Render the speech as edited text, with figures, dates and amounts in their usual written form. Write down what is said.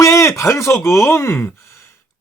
왜 반석은?